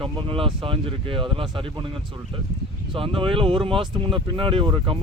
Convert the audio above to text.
கம்பங்கள்லாம் சாஞ்சிருக்கு, அதெல்லாம் சரி பண்ணுங்கன்னு சொல்லிட்டு. ஸோ அந்த வகையில் ஒரு மாதத்துக்கு முன்ன பின்னாடி ஒரு கம்பம்.